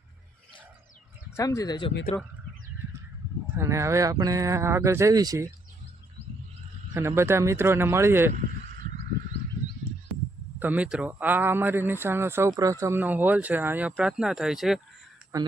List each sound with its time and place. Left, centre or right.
1.4 s speech: centre
3.5 s a man's voice: centre
6.9 s a man's voice: centre
10.6 s a man's voice: centre